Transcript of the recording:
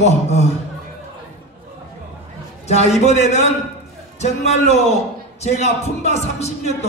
자, 이번에는 정말로 제가 품바 30년 동안.